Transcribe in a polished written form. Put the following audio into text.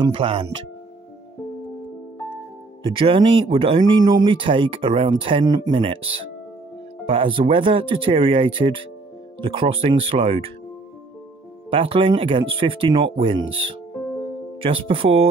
Than planned. The journey would only normally take around 10 minutes, but as the weather deteriorated, the crossing slowed, battling against 50-knot winds. Just before